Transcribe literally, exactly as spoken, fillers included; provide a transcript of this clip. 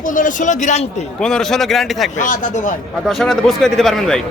পনেরো ষোলো গ্যারান্টি। পনেরো ষোলো গ্যারান্টি থাকবে। হ্যাঁ দাদু ভাই। আর দর্শকরা তো বুঝ করে দিতে পারবেন ভাই।